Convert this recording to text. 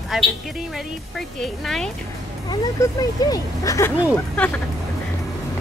I was getting ready for date night, and look who's my date. Ooh.